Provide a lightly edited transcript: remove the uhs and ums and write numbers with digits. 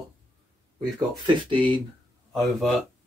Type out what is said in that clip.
We've got 15 over.